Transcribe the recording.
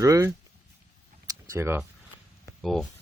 제가.